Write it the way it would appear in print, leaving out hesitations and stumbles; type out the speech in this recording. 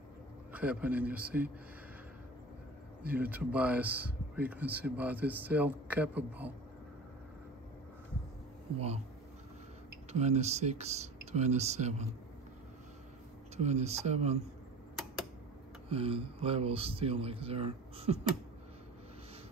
Happening, you see, due to bias frequency, but it's still capable. Wow. 26, 27, 27, and level still like there.